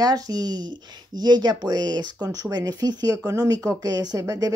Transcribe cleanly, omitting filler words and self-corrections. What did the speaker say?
Y ella pues con su beneficio económico que se debe.